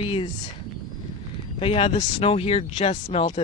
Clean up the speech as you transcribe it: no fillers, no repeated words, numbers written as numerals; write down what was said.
But yeah, the snow here just melted.